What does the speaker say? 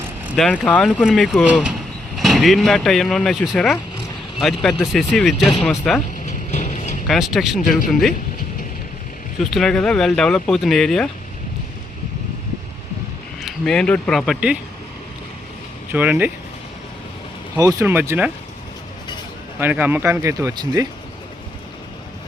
దానికి ఆనుకుని మీకు గ్రీన్ మ్యాట్ అవన్నీ ఉన్నాయి చూసారా? అది పెద్ద శశి విద్యా సంస్థ, కన్స్ట్రక్షన్ జరుగుతుంది. చూస్తున్నారు కదా, వెల్ డెవలప్ అవుతున్న area, main road property. చూడండి, హౌసుల మధ్యన మనకి అమ్మకానికి అయితే వచ్చింది.